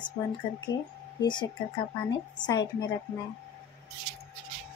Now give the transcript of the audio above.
बंद करके ये शक्कर का पानी साइड में रखना है।